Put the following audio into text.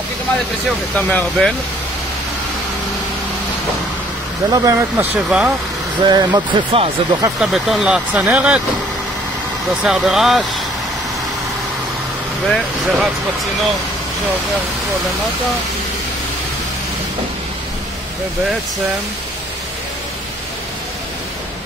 את המערבל. זה לא באמת משאבה, זה מדחפה, זה דוחף את הבטון לצנרת, זה עושה הרבה רעש, וזה רץ בצינור שעובר פה למטה, ובעצם.